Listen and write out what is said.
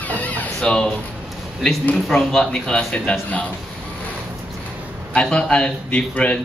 So, listening from what Nicola said just now, I thought I have different